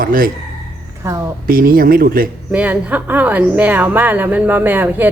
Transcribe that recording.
เลย เข้า ปีนี้ยังไม่หลุดเลย แม่น เฮาอันแม่เอามาแล้วแม่นบ่ แม่เฮ็ด